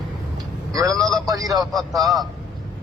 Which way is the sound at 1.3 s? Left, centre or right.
Centre.